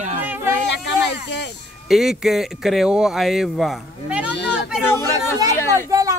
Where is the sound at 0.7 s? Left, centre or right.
Left.